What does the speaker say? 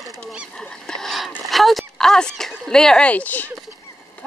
How to ask their age?